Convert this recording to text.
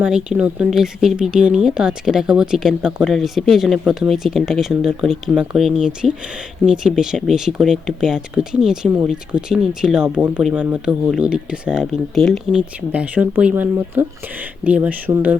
আরেকটি নতুন রেসিপির ভিডিও নিয়ে। তো আজকে দেখাবো চিকেন পাকোড়ার রেসিপি। এই জন্য প্রথমেই চিকেনটাকে সুন্দর করে কিমা করে নিয়েছি। বেশি বেশি করে একটু পেঁয়াজ কুচি নিয়েছি, মরিচ কুচি নিয়েছি, লবণ পরিমাণ মতো, হলুদ, একটু সয়াবিন তেল নিয়েছি, বেসন পরিমাণ মতো দিয়ে এবার সুন্দর।